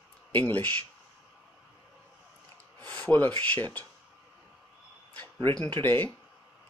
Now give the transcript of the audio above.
English. Full of shit. Written today,